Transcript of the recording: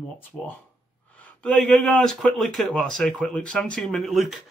What's what. But there you go, guys. Quick look at, well, I say quick look, 17-minute look.